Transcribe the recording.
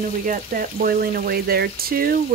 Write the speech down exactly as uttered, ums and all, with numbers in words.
We got that boiling away there too.